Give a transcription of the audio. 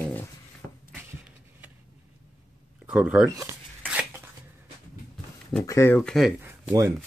Code card. Okay. 1,